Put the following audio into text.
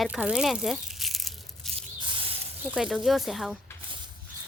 હરખા વીણે છે. સુકાઈ તો ગયો છે હાવ.